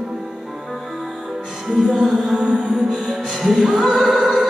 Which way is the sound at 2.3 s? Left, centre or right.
Centre.